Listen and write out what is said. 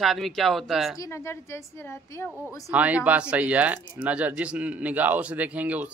आदमी क्या होता है? जिसकी नजर जैसी रहती है वो उसी। हाँ, ये बात सही है, नजर जिस निगाहों से देखेंगे।